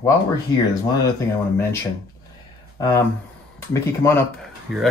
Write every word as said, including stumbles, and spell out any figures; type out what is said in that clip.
While we're here, there's one other thing I want to mention. Um, Mickey, come on up here.